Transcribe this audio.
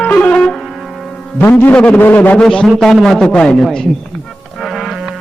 ધનજી ભગત બોલે, બાબુ, સંતાનમાં તો કાંઈ નથી.